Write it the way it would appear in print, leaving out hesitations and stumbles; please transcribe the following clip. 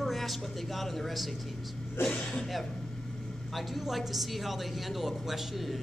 Ask what they got on their SATs, ever. I do like to see how they handle a question in an